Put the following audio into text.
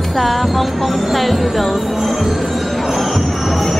Sa Hong Kong style noodles.